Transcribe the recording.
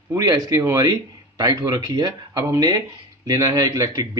पूरी आइसक्रीम हमारी टाइट हो रखी है। अब हमने लेना है एक इलेक्ट्रिक।